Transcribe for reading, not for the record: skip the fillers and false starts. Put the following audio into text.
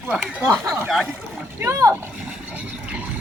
യോ.